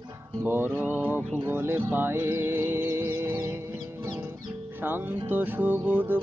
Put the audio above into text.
বরফ গলে পায়ে, শান্ত সুবোধ।